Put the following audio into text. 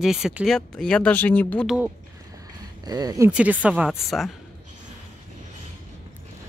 10 лет, я даже не буду интересоваться.